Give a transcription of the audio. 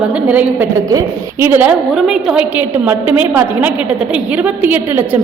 வந்து நிறைவு பெற்றிருக்கு. இதுல உரிமை தொகை கேட்டு மட்டுமே பார்த்தீங்கன்னா கிட்டத்தட்ட 28 லட்சம்.